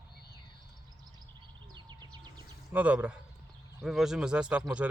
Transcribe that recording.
No dobra, wyważymy zestaw, może.